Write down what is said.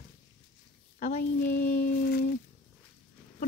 かわいいね。